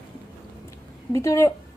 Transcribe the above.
ভিতরে।